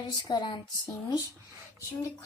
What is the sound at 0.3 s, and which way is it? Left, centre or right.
Speech, left.